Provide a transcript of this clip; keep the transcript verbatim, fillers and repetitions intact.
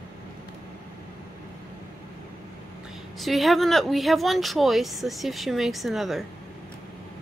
So we have an, we have one choice. Let's see if she makes another.